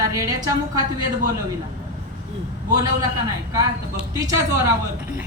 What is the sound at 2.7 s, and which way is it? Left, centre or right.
Speech, centre.